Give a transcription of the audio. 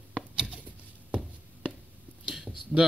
Да.